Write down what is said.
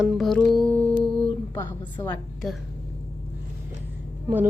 भरून पाहावंसं वाटतं म्हणून.